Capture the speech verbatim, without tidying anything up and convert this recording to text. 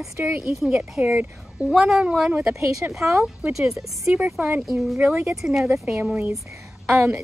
You can get paired one-on-one with a patient pal, which is super fun. You really get to know the families. Um,